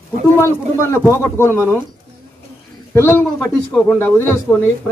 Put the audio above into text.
కుటుంబాలను పోగొట్టుకొని మనం పిల్లల్ని కూడా పట్టించుకోకుండా వదిలేసుకొని.